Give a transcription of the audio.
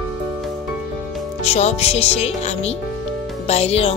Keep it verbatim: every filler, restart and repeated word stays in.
সব শেষে আমি বাইরের।